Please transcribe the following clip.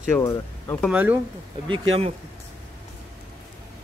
چه وره. ام معلوم؟ بیک هم.